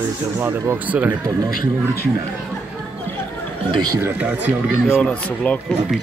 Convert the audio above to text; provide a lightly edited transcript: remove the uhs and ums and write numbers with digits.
Vidite mlade boksere. Nepodnošljiva vrućina. Dehidratacija organizma. Leonac u bloku.